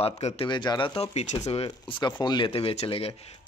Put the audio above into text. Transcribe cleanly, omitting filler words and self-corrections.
बात करते हुए जा रहा था और पीछे से उसका फ़ोन लेते हुए चले गए।